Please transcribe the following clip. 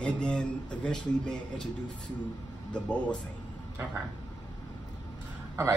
And then eventually being introduced to the ball scene. Okay. All right.